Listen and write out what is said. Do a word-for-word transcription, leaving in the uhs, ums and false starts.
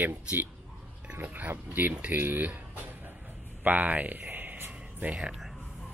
มจิ นะครับ ยืนถือ ป้าย นี่ฮะ